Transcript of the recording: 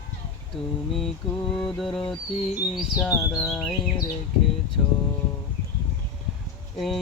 তুমি কুদরতি ইশারায় রেখেছ।